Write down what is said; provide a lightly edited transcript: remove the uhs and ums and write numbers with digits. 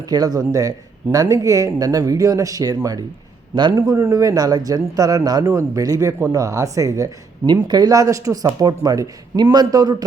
ಕೇಳೋದೊಂದೇ, ನನಗೆ ನನ್ನ ವೀಡಿಯೋನ ಶೇರ್ ಮಾಡಿ. ನನಗೂ ನಾಲ್ಕು ಜನ ಥರ ನಾನು ಒಂದು ಬೆಳಿಬೇಕು ಅನ್ನೋ ಆಸೆ ಇದೆ. ನಿಮ್ಮ ಕೈಲಾದಷ್ಟು ಸಪೋರ್ಟ್ ಮಾಡಿ. ನಿಮ್ಮಂಥವ್ರು.